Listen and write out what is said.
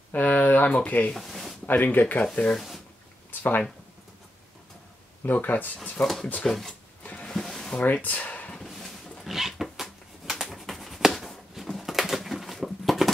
I'm okay. I didn't get cut there. It's fine. No cuts. It's good. Alright.